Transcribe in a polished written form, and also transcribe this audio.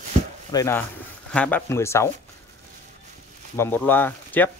Đây là hai bát 16 và một loa chép.